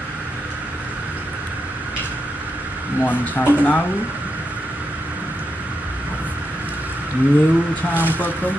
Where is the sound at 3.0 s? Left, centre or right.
Left.